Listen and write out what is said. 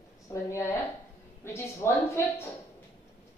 समझ में आया? Which is 1/5।